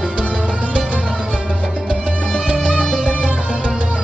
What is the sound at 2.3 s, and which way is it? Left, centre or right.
Music, right.